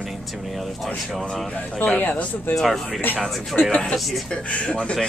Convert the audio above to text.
Too many other things going on. Like Well, yeah, that's the thing. It's hard for me to concentrate on just one thing.